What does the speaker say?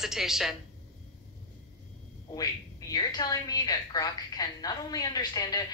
Hesitation. Wait, you're telling me that Grok can not only understand it,